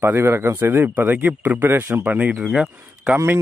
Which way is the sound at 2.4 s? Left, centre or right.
Centre.